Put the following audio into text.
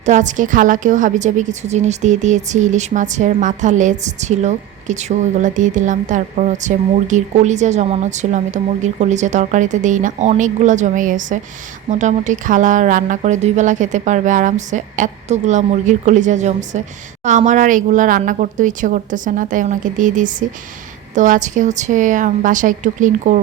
তো আজকে খালাকেও হাবিজাবি কিছু জিনিস দিয়ে দিয়েছি। ইলিশ মাছের মাথা লেজ ছিল কিছু, ওইগুলো দিয়ে দিলাম। তারপর হচ্ছে মুরগির কলিজা জমানো ছিল, আমি তো মুরগির কলিজা তরকারিতে দেই না, অনেকগুলো জমে গেছে। মোটামুটি খালা রান্না করে দুই বেলা খেতে পারবে আরামসে, এতগুলা মুরগির কলিজা জমছে। তো আমার আর এগুলা রান্না করতেও ইচ্ছে করতেছে না, তাই ওনাকে দিয়ে দিয়েছি। তো আজকে হচ্ছে বাসায় একটু ক্লিন করব।